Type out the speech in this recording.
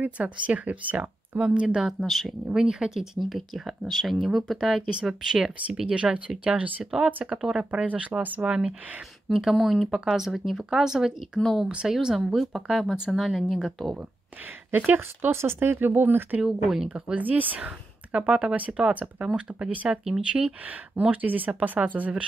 От всех и вся. Вам не до отношений. Вы не хотите никаких отношений. Вы пытаетесь вообще в себе держать всю тяжесть ситуации, которая произошла с вами, никому не показывать, не выказывать. И к новым союзам вы пока эмоционально не готовы. Для тех, кто состоит в любовных треугольниках, вот здесь такая патовая ситуация, потому что по десятке мечей вы можете здесь опасаться завершения.